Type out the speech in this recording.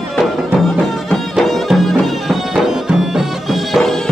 (no speech)